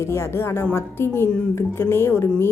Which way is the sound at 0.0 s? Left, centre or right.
Left.